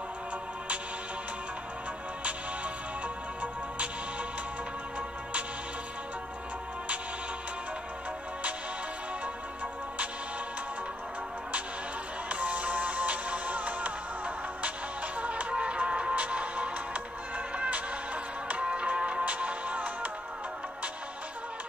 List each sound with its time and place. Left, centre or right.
12.3 s music: right
19.2 s music: right